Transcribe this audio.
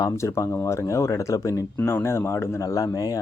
காமிச்சிருப்பாங்க பாருங்க. ஒரு இடத்துல போய் நின்ன உடனே அந்த மாடு வந்து நல்லா மேய.